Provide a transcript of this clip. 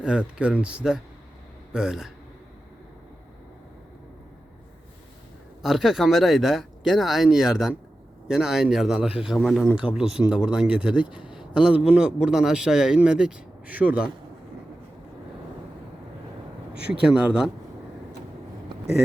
Evet, görüntüsü de böyle. Arka kamerayı da gene aynı yerden arka kameranın kablosunu da buradan getirdik. Yalnız bunu buradan aşağıya inmedik. Şuradan, şu kenardan.